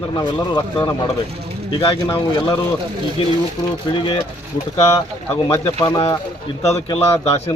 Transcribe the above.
ನಾವೆಲ್ಲರೂ ರಕ್ತದಾನ ಮಾಡಬೇಕು. ಹೀಗಾಗಿ ನಾವು ಎಲ್ಲರೂ ಈಗಿನ ಯುವಕರು ಪೀಳಿಗೆ ಗುಟ್ಕಾ ಹಾಗೂ ಮದ್ಯಪಾನ ಇಂಥದಕ್ಕೆಲ್ಲ ದಾಸೀನ.